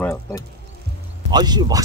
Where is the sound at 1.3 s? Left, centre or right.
Centre.